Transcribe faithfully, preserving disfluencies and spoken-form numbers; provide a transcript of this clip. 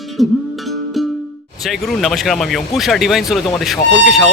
জয় গুরু, নমস্কার, আমি অঙ্কুশ আর ডিভাইন সোলে তোমাদের সকলকে স্বাগত।